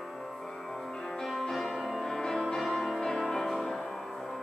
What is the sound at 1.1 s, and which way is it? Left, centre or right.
Music, centre.